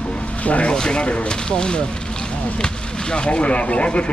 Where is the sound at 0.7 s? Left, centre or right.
Left.